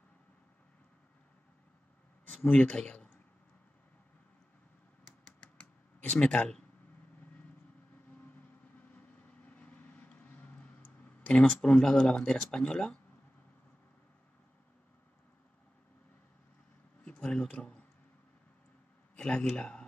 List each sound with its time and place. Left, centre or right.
2.4 s speech: left
6.1 s speech: centre
8.1 s vehicle: left
11.2 s speech: centre
17.0 s a man's voice: centre
19.1 s a man's voice: centre